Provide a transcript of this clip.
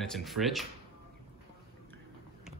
And fridge.